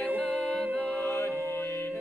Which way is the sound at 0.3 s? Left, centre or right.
Centre.